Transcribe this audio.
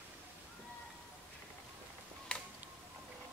(no speech)